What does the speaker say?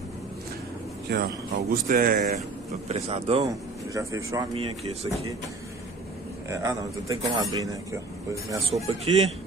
Aqui, ó. Augusto é apressadão, já fechou a minha aqui. Essa aqui. É, ah, não, não tem como abrir, né? Aqui, ó. Pôs minha sopa aqui.